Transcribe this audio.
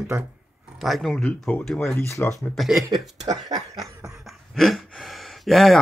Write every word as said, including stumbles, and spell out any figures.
Der er ikke nogen lyd på, det må jeg lige slås med bagefter. Ja, jeg.